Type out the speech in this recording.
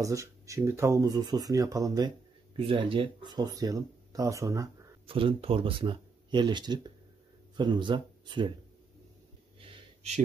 Hazır. Şimdi tavuğumuzun sosunu yapalım ve güzelce soslayalım. Daha sonra fırın torbasına yerleştirip fırınımıza sürelim. Şimdi